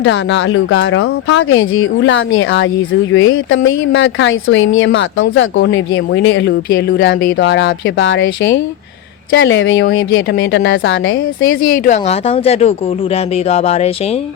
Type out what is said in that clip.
ဒါနအလှကတော့ ဖခင်ကြီးဦးလှမြင့်အားရည်စူး၍ သမီးမခိုင်ဆွေမြင့်မှ 39 နှစ်ပြည့်မွေးနေ့အလှဖြစ် လှူဒါန်းပေးသွားတာဖြစ်ပါတယ်ရှင်။ ကြက်လည်ပင်ယိုဟင်းဖြင့် ထမင်းတနပ်စာနဲ့ ဆေးစရိတ်အတွက် 50000 ကျပ်တို့ကို လှူဒါန်းပေးသွားပါတယ်ရှင်။